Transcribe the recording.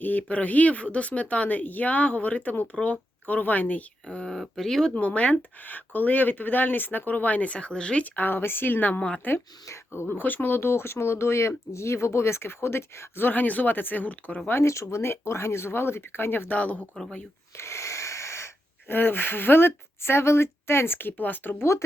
І пирогів до сметани. Я говоритиму про коровайний період, момент, коли відповідальність на коровайницях лежить, а весільна мати, хоч молодого, хоч молодої, їй в обов'язки входить зорганізувати цей гурт коровайниць, щоб вони організували випікання вдалого короваю. Це велетенський пласт роботи.